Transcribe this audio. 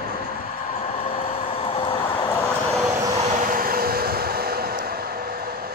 (no speech)